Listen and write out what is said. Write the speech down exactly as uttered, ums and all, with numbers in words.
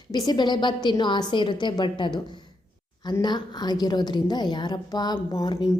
ಬಿಸಿಬೇಳೆಬಾತ್ ತಿನ್ನೋ ಆಸೆ ಇರುತ್ತೆ, ಬಟ್ ಅದು ಅನ್ನ ಆಗಿರೋದ್ರಿಂದ ಯಾರಪ್ಪ ಮಾರ್ನಿಂಗ್.